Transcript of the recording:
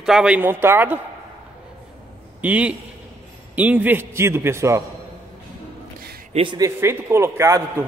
Estava aí montado e invertido, pessoal. Esse defeito colocado, turma.